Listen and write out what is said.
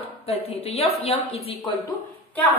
करते हैं। तो F M is equal to क्या?